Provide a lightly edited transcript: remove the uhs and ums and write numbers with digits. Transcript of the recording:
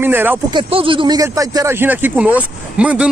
Mineral, porque todos os domingos ele tá interagindo aqui conosco, mandando